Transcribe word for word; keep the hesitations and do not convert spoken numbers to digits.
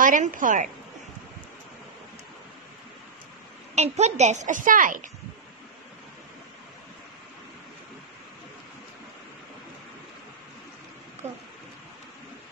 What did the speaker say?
Bottom part and put this aside. Go.